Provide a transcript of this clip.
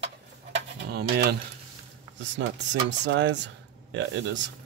Oh man, is this not the same size? Yeah, it is.